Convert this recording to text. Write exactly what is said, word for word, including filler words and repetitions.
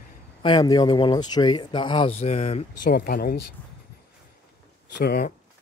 I am the only one on the street that has um, solar panels. So.